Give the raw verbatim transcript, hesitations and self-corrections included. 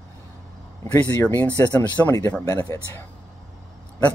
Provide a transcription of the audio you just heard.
Increases your immune system. There's so many different benefits. That's